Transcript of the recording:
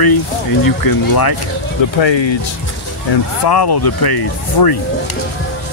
And you can like the page and follow the page free.